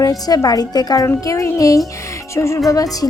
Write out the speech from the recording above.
করেছে বাড়িতে, কারণ কেউই নেই, শ্বশুর বাবা ছিল।